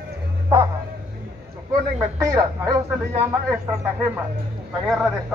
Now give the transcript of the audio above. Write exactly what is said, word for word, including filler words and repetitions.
Paja. Nos ponen mentiras. A eso se le llama estratagema, la guerra de